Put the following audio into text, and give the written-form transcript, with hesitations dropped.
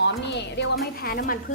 อมนี่เรียกว่าไม่แพ้น้ำมันพืช